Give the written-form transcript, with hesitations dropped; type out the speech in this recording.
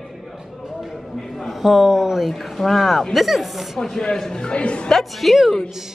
Holy crap. That's huge.